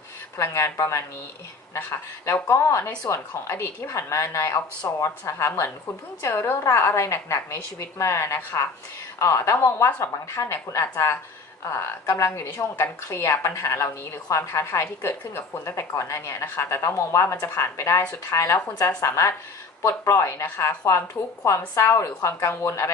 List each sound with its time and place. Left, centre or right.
0.4 s a woman's voice: left
1.8 s a woman's voice: left
6.2 s a woman's voice: left